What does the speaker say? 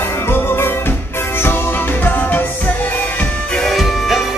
Amor, juro pra você que ainda.